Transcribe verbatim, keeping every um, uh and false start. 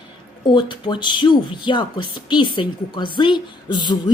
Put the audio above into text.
От почув якось пісеньку кози злий.